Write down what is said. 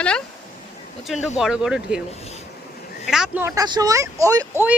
প্রচন্ড বড় বড় ঢেউ। রাত 9টার সময় ওই ওই।